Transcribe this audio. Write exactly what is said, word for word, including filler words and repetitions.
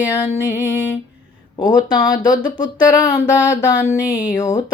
گیانی۔ اوہ تاں ددھ پتراں دا دانی، اوہ۔